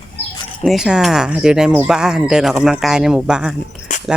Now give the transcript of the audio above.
นี่ค่ะ อยู่ในหมู่บ้านเดินออกกำลังกายในหมู่บ้าน